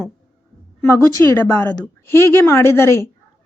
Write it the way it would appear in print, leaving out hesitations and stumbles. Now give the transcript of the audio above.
ಮಗುಚಿ ಇಡಬಾರದು. ಹೀಗೆ ಮಾಡಿದರೆ.